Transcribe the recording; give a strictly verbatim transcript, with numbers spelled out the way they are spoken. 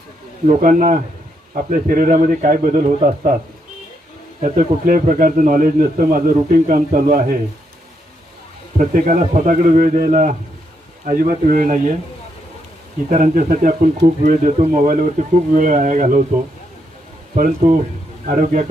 लोकांना आपल्या शरीरामध्ये काय बदल होत असतात त्याचं कुठल्याही प्रकारचं नॉलेज नसतं. माझं रुटीन काम चालू आहे. प्रत्येकाला स्वतःकडे वेळ द्यायला अजिबात वेळ नाही आहे. इतरांच्यासाठी आपण खूप वेळ देतो, मोबाईलवरती खूप वेळ वाया घालवतो, परंतु आरोग्याकडे.